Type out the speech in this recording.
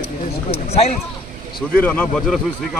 Silence. Sudheer అన్న, బజ్జర శ్రీకాంత్.